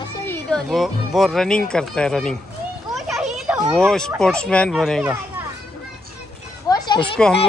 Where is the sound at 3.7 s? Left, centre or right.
Centre.